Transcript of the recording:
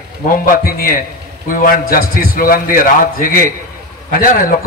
মোমবাতি নিয়ে we want justice slogan দিয়ে রাত জেগে হাজার লক্ষ।